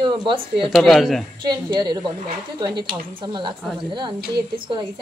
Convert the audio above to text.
यो बस fair, train फेयरहरू भन्नुभएको थियो 20,000सम्म लाग्छ भनेर। अनि त्यसको लागि चाहिँ।